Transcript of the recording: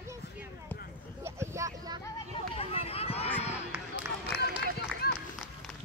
Ja.